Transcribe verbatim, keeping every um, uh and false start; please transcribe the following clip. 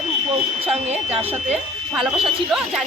বউ সঙ্গে যার সাথে ভালোবাসা ছিল জানি।